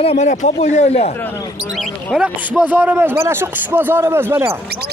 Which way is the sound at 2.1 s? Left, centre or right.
Centre.